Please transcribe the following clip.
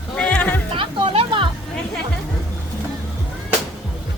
สามตัวแล้วบอก